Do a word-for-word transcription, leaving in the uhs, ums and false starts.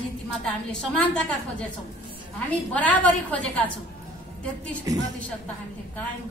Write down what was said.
राजनीतिमा त हामीले समानताका खोजेछौँ, हामी बराबरी खोजेका छौँ। तेत्तिस प्रतिशत त हामीले कायम।